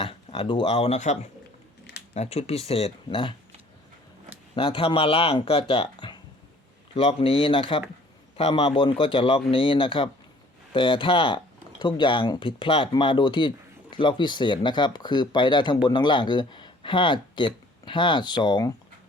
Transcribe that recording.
ดูเอานะครับ นะชุดพิเศษนะ ถ้ามาล่างก็จะ ล็อกนี้นะครับ ถ้ามาบนก็จะล็อกนี้นะครับ แต่ถ้าทุกอย่างผิดพลาดมาดูที่ล็อกพิเศษนะครับ คือไปได้ทั้งบนทั้งล่างคือ 5752